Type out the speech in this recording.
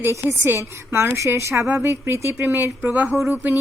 রেখেছেন মানুষের স্বাভাবিক প্রীতিপ্রেমের প্রবাহরূপিণী।